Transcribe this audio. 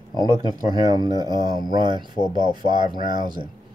I'm looking for him to run for about 5 rounds and